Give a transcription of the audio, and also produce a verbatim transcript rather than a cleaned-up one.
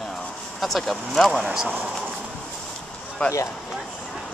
That's like a melon or something. But Yeah.